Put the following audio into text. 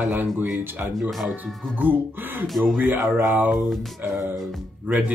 Language and know how to Google your way around Reddit.